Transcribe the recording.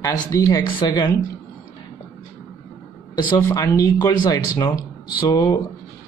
As the hexagon is of unequal sides, no, so